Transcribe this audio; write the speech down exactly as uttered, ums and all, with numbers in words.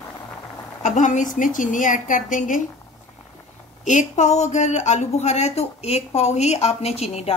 अब हम इसमें चीनी ऐड कर देंगे। एक पाव अगर आलू बुखारा है तो एक पाव ही आपने चीनी डाल।